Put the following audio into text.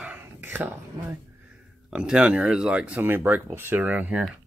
God, man. I'm telling you, there's like so many breakable shit around here.